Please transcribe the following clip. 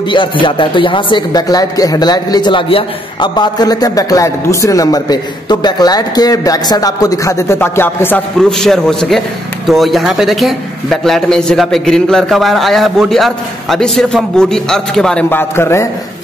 अर्थ जाता है। तो यहाँ से एक बैकलाइट के हेडलाइट के लिए चला गया। अब बात कर लेते हैं बैकलाइट दूसरे नंबर पे। तो बैकलाइट के बैक साइड आपको दिखा देते हैं ताकि आपके साथ प्रूफ शेयर हो सके। तो यहाँ पे देखें बैकलाइट में इस जगह पे ग्रीन कलर का वायर आया है बॉडी अर्थ। अभी सिर्फ हम बॉडी अर्थ के बारे में बात कर रहे हैं।